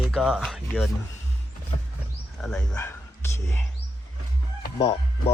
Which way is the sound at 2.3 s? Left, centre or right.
Centre.